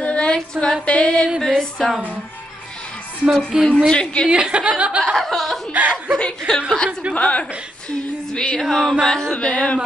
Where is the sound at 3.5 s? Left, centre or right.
Centre.